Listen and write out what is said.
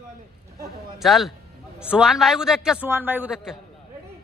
चल सुहान भाई को देख के, सुहान भाई को देख के।